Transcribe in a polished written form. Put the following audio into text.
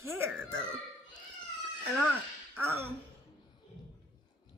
Hair though. And I don't.